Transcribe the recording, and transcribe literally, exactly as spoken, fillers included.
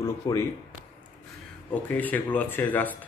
করি, ওকে, সেগুলো হচ্ছে জাস্ট।